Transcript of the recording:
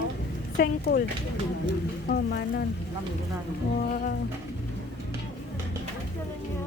Sengkol. Oh, manon. Wow.